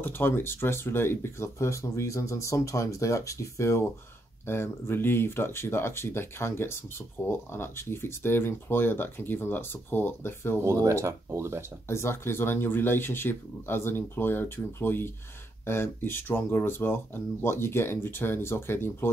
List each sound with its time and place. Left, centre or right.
0.0 s speech: left
10.6 s speech: right
11.9 s speech: left